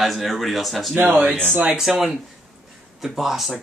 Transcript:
And everybody else has to do it over No, it's again. like someone, the boss, like.